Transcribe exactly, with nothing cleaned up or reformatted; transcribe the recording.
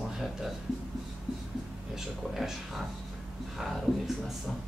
Hetet, és akkor S H három X lesz a.